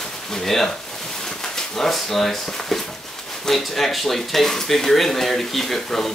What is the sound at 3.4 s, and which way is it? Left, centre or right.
Speech, centre.